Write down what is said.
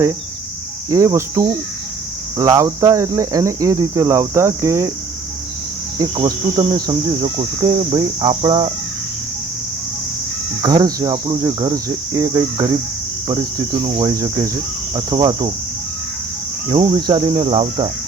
એ વસ્તુ લાવતા એટલે એને એ રીતે લાવતા કે એક વસ્તુ તમે સમજી શકો છો કે ભાઈ, આપણા ઘર છે, આપણું જે ઘર છે એ કંઈક ગરીબ પરિસ્થિતિનું હોઈ શકે છે અથવા તો એવું વિચારીને લાવતા.